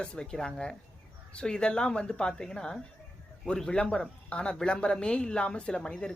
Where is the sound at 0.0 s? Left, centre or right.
Centre.